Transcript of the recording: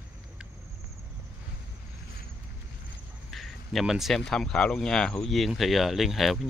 Nhà mình xem tham khảo luôn nha, hữu duyên thì liên hệ với.